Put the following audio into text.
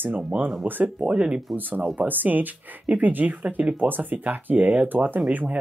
Humana, você pode ali posicionar o paciente e pedir para que ele possa ficar quieto ou até mesmo.